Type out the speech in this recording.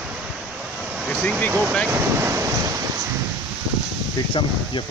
You think we go back? Take some here.